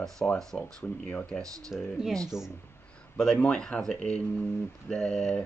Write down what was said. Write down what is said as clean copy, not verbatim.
Firefox, wouldn't you, I guess, to install. But they might have it in their